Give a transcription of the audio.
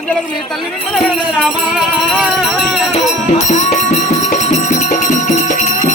మీ తల్లి మిమ్మల్ని రామా.